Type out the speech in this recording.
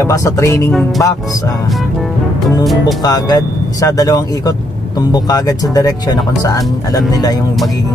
Sa training box, tumumbok kagad. Isa dalawang ikot, tumbok kagad sa direction na kung saan alam nila yung magiging